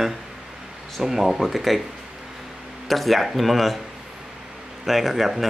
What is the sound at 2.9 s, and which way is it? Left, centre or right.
Speech, centre.